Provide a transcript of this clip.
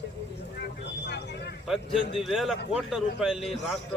18,000 కోట్ల రూపాయల్ని రాష్ట్రం.